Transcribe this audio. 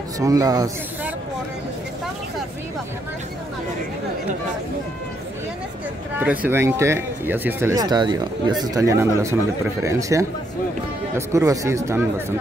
Son las 13:20 y así está el estadio. Ya se están llenando la zona de preferencia. Las curvas sí están bastante.